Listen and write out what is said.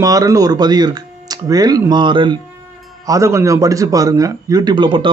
மாறல்னு ஒரு பதிகம் இருக்குது, வேல்மாறல். அதை கொஞ்சம் படித்து பாருங்கள். யூடியூப்பில் போட்டால்.